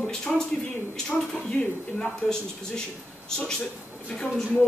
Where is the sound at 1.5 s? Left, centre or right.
Centre.